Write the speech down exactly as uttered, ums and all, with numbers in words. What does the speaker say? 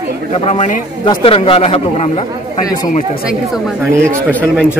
त्याप्रमाणे जास्त रंग आला ह्या प्रोग्रामला. Thank you so much. Thank you so much. आणि एक स्पेशल मेन्शन.